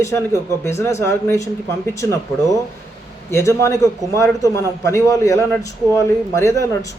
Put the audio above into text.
ఒక బిజినెస్ ఆర్గనైజేషన్కి పంపించినప్పుడు యజమాని యొక్క కుమారుడితో మనం పని వాళ్ళు ఎలా నడుచుకోవాలి? మర్యాద నడుచుకోవాలి.